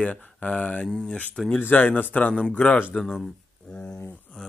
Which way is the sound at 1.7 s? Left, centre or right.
Left.